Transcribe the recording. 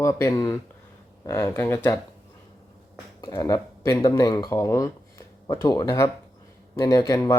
ว่าเป็นการกระจัด นะเป็นตำแหน่งของ วัตถุนะครับ ในแนวแกน